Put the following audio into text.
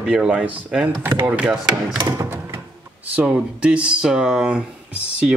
Beer lines and 4 gas lines. So this CO